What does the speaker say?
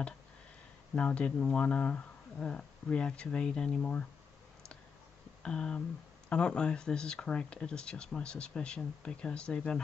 Now didn't want to reactivate anymore. I don't know if this is correct, it is just my suspicion, because they've been